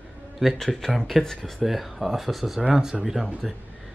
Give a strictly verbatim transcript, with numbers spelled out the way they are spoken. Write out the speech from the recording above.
Electric drum kits, because there are offices around, so we don't want to